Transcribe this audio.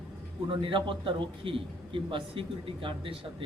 কোনো নিরাপত্তা রক্ষী কিংবা সিকিউরিটি গার্ডদের সাথে।